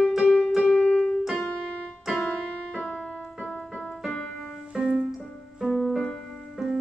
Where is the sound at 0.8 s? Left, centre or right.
Centre.